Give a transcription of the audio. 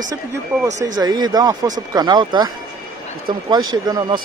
Eu sempre digo pra vocês aí, dá uma força pro canal, tá? Estamos quase chegando ao nosso